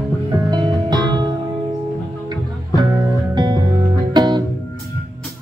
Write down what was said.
(no speech)